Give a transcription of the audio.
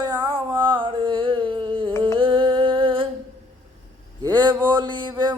আমারে, কে বলিবে?